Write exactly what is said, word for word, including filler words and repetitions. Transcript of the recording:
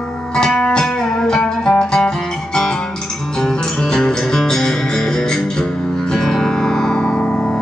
(no speech)